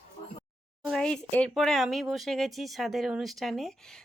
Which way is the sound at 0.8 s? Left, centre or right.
Centre.